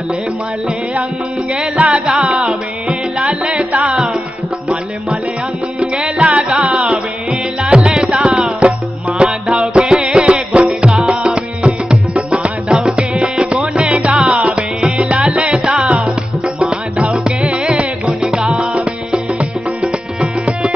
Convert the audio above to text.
मले मले अंग लगावे ललता, मले मले अंग लगावे ललता, माधव के गुण गावे, माधव के गुण गावे ललता, माधव के गुण गावे।